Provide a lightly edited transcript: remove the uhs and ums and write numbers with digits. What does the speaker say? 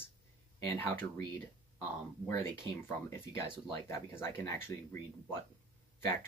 And how to read where they came from, if you guys would like that, because I can actually read what factory.